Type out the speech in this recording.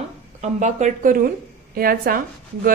आंबा कट करून याचा.